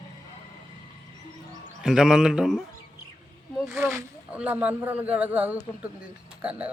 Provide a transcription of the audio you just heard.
ఎంతమంది ఉంటారమ్మా? ముగ్గురం. నా మనమరాలు కూడా చదువుకుంటుంది. కన్నె.